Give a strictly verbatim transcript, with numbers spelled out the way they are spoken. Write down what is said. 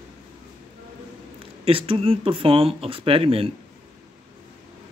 A student perform experiment.